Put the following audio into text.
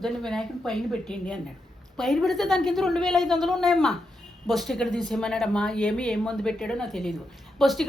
దాన్ని వినాయకుని పైన పెట్టండి అన్నాడు. పైన పెడితే దాని కింద 2500 ఉన్నాయమ్మా. Bus ticket తీసేయమన్నాడమ్మా. ఏం మందు పెట్టాడో నాకు తెలియదు. Bus ticket.